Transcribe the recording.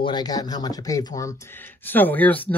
What I got and how much I paid for them. So here's